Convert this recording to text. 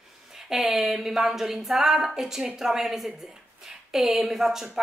E mi mangio l'insalata e ci metto la maionese zero. E mi faccio il